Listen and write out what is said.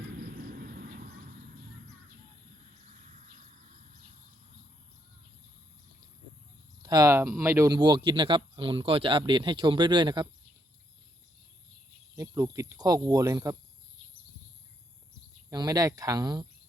ถ้าไม่โดนวัวกินนะครับองุ่นก็จะอัปเดตให้ชมเรื่อยๆนะครับ นี่ปลูกติดคอกวัวเลยนะครับ ยังไม่ได้ขัง